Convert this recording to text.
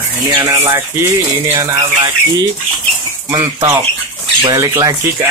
Ini anak lagi, ini anak lagi, mentok. Balik lagi ke